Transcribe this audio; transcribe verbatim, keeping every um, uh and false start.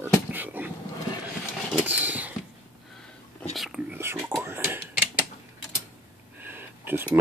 So let's unscrew this real quick. Just